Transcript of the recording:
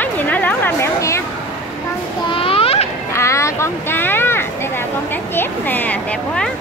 Gì nói lớn lên mẹ không nghe. Con cá. À, con cá. Đây là con cá chép nè, đẹp quá.